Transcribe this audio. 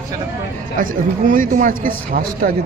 আচ্ছা রূপমতি, তোমার আজকে শ্বাসটা যে।